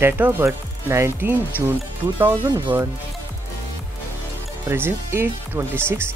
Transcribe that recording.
Date of birth 19 June 2001. Present age 26